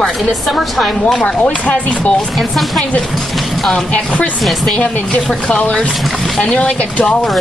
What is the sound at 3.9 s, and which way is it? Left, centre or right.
Speech, left.